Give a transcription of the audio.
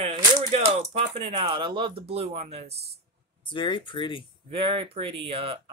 Here we go, popping it out. I love the blue on this. It's very pretty. Very pretty.